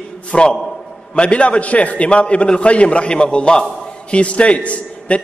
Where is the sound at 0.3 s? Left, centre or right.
Left.